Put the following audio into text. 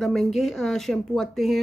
महंगे शैम्पू आते हैं।